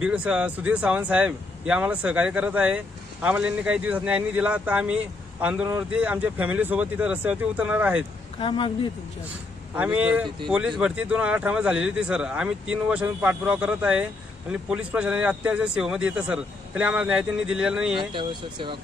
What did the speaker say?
सुधीर सावंत साहेब हे आम्हाला सहकार्य करत आहे. आम्हाला यांनी काही दिवसात न्याय नाही दिला तर आम्ही आंदोलनावरती आमच्या फॅमिलीसोबत तिथं रस्त्यावरती उतरणार आहेत. काय मागणी आहे तुमची आता? आम्ही पोलीस भरती 2018 मध्ये झालेली होती सर. आम्ही 3 वर्षांपासून पाठपुरावा करत आहे आणि पोलीस प्रशासनाने अत्यावश्यक सेवेमध्ये येतं सर, तरी आम्हाला न्याय त्यांनी दिलेला नाही आहे. अत्यावश्यक सेवा.